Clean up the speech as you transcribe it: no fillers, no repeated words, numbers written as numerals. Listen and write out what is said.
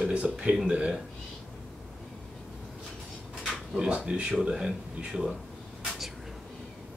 There's a pain there. Do you show the hand? You show?